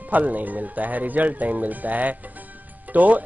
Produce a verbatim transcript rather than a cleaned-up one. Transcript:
फल नहीं मिलता है, रिजल्ट नहीं मिलता है। तो।